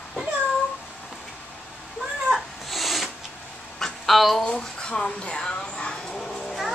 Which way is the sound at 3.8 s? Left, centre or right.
Centre.